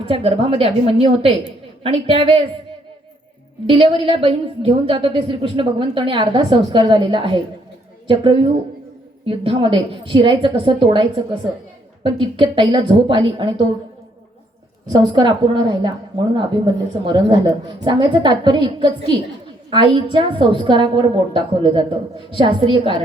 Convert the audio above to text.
गर्भामध्ये अभिमन्यू होते आणि त्यावेळेस डिलेव्हरीला बहीण घेऊन जातो ते श्रीकृष्ण भगवंताने अर्धा संस्कार झालेला आहे. चक्रव्यूह युद्धामध्ये शिरायचं कसं, तोडायचं कसं, पण तितक्यात ताईला झोप आली आणि तो संस्कार अपूर्ण राहिला, म्हणून अभिमन्यूचं मरण झालं. सांगायचं तात्पर्य इतकंच की आईच्या संस्कारावर बोट दाखवलं जातं शास्त्रीय कारण.